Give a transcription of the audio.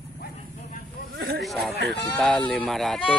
1.500.000.